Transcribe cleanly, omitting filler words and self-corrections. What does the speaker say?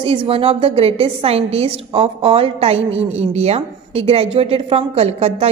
Is one of the greatest scientists of all time in India. He graduated from Calcutta.